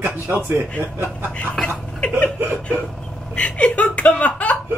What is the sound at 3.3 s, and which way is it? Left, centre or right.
Speech, left.